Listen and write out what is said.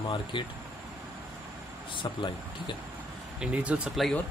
Market supply, ठीक है, individual supply और।